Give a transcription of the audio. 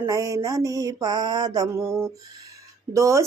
నీ పాదము.